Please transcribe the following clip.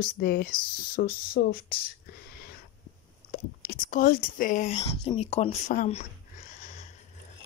The So Soft. It's called the, let me confirm.